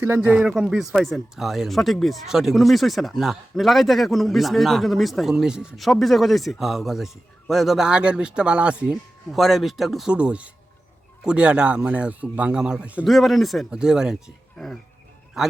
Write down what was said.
ছিলেন যে এরকম বীজ পাইছেন? হ্যাঁ, এরকম। সঠিক বীজ? কোনো সঠিক বীজ। মিস হইছে না? না। মানে লাগাই থেকে কোনো বীজ এই পর্যন্ত মিস নাই? কোন মিস হইছে না। সব বীজে গজাইছে? হ্যাঁ, গজাইছি। ওই তবে আগের বীজটা ভালো আছে, পরের বীজটা একটু ছোটো হয়েছে, কুডিয়াটা মানে ভাঙ্গা মাল পাইছি। দুইবারে নিছেন? দুইবার আনছি। হ্যাঁ। আগে।